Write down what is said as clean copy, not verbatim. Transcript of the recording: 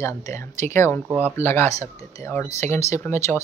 जानते हैं, ठीक है, उनको आप लगा सकते थे। और सेकंड शिफ्ट में।